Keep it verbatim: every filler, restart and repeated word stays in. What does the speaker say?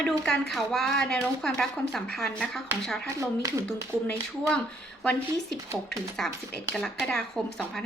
มาดูกันค่ะว่าแนวโน้มความรักความสัมพันธ์นะคะ ของชาวธาตุลมมิถุนตุลกุมในช่วงวันที่ สิบหกถึงสามสิบเอ็ด กรกฎาคม